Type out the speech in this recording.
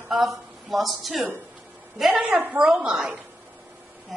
Of +2. Then I have bromide.